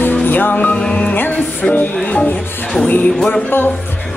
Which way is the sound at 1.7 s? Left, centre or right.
Left.